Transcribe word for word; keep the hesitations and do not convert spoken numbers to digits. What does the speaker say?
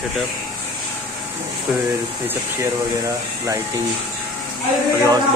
Setup, फिर ये सब चेयर वगैरह, लाइटिंग। अभी और।